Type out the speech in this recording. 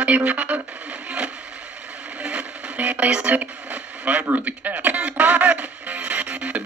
Driver of the cab.